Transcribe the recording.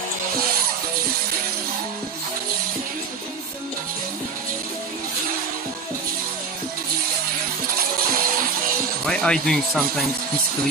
Why I doing sometimes misclick?